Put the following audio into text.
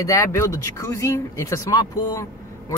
My dad built a jacuzzi. It's a small pool where